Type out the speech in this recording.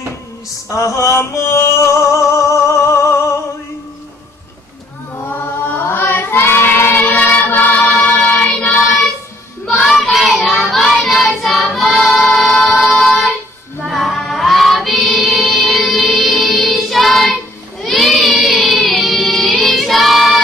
Amoy.